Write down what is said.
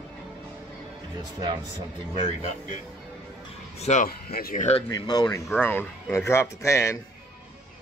I just found something very not good. So, as you heard me moan and groan, when I dropped the pan,